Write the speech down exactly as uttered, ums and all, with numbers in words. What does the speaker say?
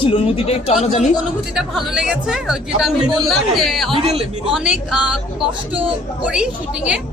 ছিল অনুভূতিটা একটু আমরা জানি। অনুভূতিটা ভালো লেগেছে। ওই যেটা আমি বললাম যে অ- অনেক আহ, কষ্ট করি শুটিং এ।